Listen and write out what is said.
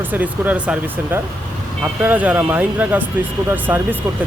Scooter service centre. আপনারা যারা Mahindra গাস্তো scooter service করতে